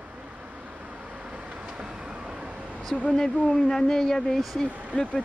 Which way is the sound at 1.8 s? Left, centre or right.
Right.